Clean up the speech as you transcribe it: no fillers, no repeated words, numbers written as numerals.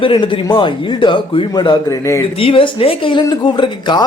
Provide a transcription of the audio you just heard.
பேர் என்ன தெரியுமா? இல்டா குயிமடா கிரெனேட். தீவை ஸ்னேக் ஐலண்ட் கூப்பிடுறதுக்கு.